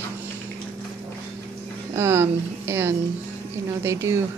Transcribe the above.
And you know, they do.